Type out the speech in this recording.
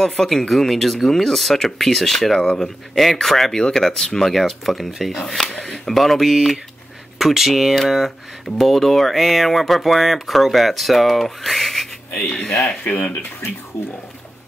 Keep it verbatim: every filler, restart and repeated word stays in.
Love fucking Goomy. Just Goomy's such a piece of shit. I love him. And Krabby. Look at that smug ass fucking face. Oh, Krabby. Bunnelby, Poochyena, Boldore, and wamp, wamp, wamp, Crobat. So. Hey, that actually landed pretty cool.